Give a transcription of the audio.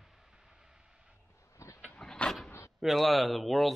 We got a lot of the world's